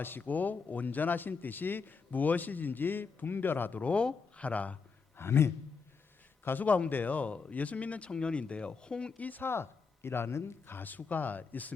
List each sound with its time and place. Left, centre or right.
0.0 s speech: left
2.0 s speech: left
3.8 s speech: left
5.1 s speech: left
6.6 s speech: left
9.1 s speech: left
9.4 s speech: left
10.8 s speech: left